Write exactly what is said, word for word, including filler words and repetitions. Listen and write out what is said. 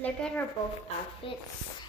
Look at our both outfits.